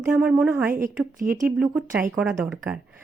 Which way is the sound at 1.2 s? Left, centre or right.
Right.